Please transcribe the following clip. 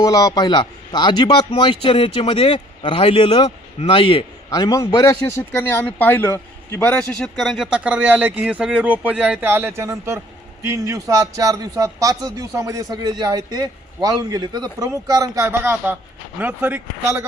ओलावा पाहिला तर अजिबात मॉइश्चर ह्याच्यामध्ये राहिलेलं नाहीये. आणि मग बऱ्याचशा शेतकऱ्यांनी आम्ही पाहिलं की बऱ्याचशा शेतकऱ्यांच्या तक्रारी आल्या की हे सगळे रोपं जे आहे ते आल्याच्या नंतर 3 दिवसात, 4 दिवसात, 5च दिवसामध्ये सगळे जे आहे ते वाळून गेले. त्याचं प्रमुख कारण काय बघा, आता नर्सरी चालक.